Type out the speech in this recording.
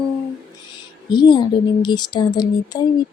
ಈ ಹಾಡು ನಿಮಗೆ ಇಷ್ಟ ಆದಲ್ಲಿ ದಯವಿಟ್ಟು.